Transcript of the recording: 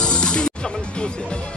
Sama tuusi.